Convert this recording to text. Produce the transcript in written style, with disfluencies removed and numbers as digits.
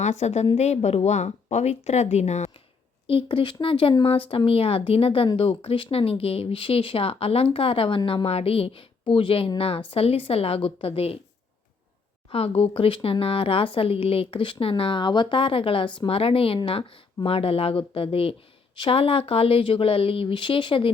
ಮಾಸದಂದೇ ಬರುವ ಪವಿತ್ರ ದಿನ. ಈ ಕೃಷ್ಣ ಜನ್ಮಾಷ್ಟಮಿಯ ದಿನದಂದು ಕೃಷ್ಣನಿಗೆ ವಿಶೇಷ ಅಲಂಕಾರವನ್ನು ಮಾಡಿ ಪೂಜೆಯನ್ನು ಸಲ್ಲಿಸಲಾಗುತ್ತದೆ. ಹಾಗೂ ಕೃಷ್ಣನ ರಾಸಲೀಲೆ, ಕೃಷ್ಣನ ಅವತಾರಗಳ ಸ್ಮರಣೆಯನ್ನು ಮಾಡಲಾಗುತ್ತದೆ. ಶಾಲಾ ಕಾಲೇಜುಗಳಲ್ಲಿ ವಿಶೇಷ ದಿನ.